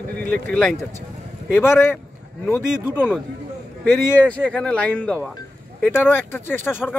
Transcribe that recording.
Electric line চাচ্ছে। এবারে নদী, দুটো নদী পেরিয়ে এসে এখানে লাইন দেওয়া, এটারও একটা চেষ্টা সরকার।